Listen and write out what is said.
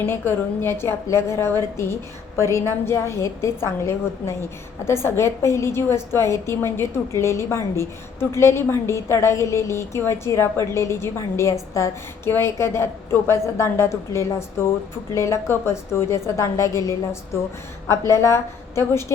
जेणेकरून याचे आपल्या घरावरती परिणाम जे आहेत ते चांगले होत नाही. आता सगळ्यात पहिली जी वस्तू आहे ती म्हणजे तुटलेली भांडी. तुटलेली भांडी, तडा गेलेली किंवा चिरा पडलेली जी भांडी असतात किंवा एखाद्या टोपाचा दांडा तुटलेला असतो, फुटलेला कप असतो ज्याचा दांडा गेलेला असतो, आपल्याला त्या गोष्टी.